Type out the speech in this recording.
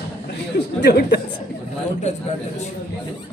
Don't touch. Don't touch, bad touch.